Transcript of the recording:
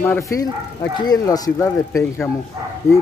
Marfil, aquí en la ciudad de Pénjamo. Y